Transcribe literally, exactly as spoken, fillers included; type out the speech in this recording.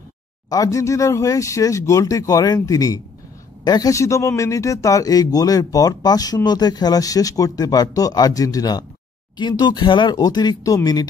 আর্জেন্টিনার হয়ে শেষ গোলটি করেন তিনি। একাশিতম মিনিটে তার এই গোলের পর পাঁচ শূন্যতে খেলা শেষ করতে পারত আর্জেন্টিনা, কিন্তু খেলার অতিরিক্ত মিনিট।